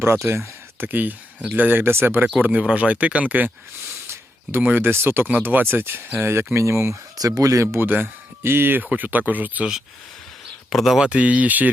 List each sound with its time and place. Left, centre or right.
0.0 s speech: right
2.2 s speech: right
4.0 s a sound: right
4.7 s speech: right
7.2 s speech: right
7.8 s speech: right
10.7 s speech: centre
11.0 s speech: right